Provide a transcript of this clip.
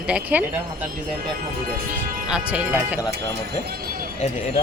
দেখেন। এটার হাতার ডিজাইনটা এখন বুঝে দিচ্ছি। আচ্ছা, এই দেখেন। কালারটার মধ্যে এই যে এটা।